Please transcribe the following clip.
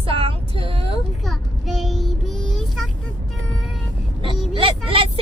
Song too. Baby shark, baby. Let's.